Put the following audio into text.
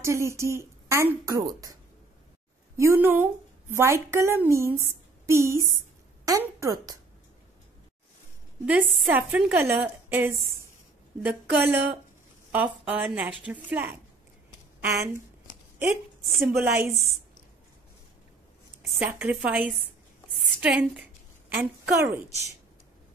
Fertility and growth. You know, white color means peace and truth. This saffron color is the color of our national flag and it symbolizes sacrifice, strength and courage.